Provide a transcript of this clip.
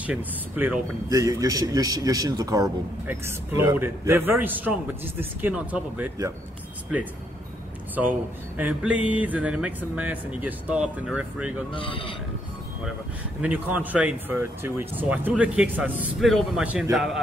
Shin split open. Yeah, your shins look horrible. Exploded. Yeah. They're very strong, but just the skin on top of it split. So, and it bleeds, and then it makes a mess, and you get stopped, and the referee goes, no, no, whatever. And then you can't train for 2 weeks. So I threw the kicks, I split open my shins.